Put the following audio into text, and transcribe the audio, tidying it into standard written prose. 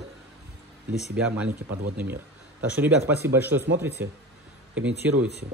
для себя маленький подводный мир. Так что, ребят, спасибо большое, смотрите, комментируйте.